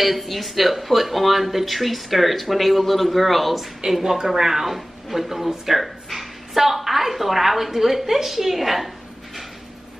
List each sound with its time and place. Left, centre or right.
0.0 s speech: centre
4.0 s speech: centre